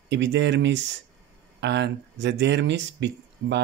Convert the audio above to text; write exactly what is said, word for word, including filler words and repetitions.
epidermis and the dermis.